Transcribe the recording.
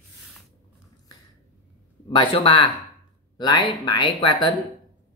Bài số 3, lấy 7 qua tính.